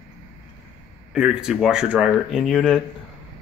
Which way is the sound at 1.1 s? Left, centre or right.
Centre.